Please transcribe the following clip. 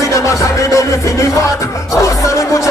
Them a carry belly for the fat. Post a little.